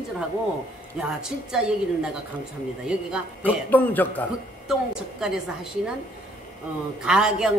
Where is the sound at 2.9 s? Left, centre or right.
Centre.